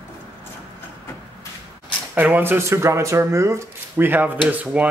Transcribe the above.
And once those two grommets are removed, we have this one